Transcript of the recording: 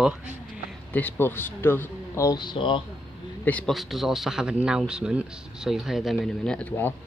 This bus does also have announcements, so you'll hear them in a minute as well.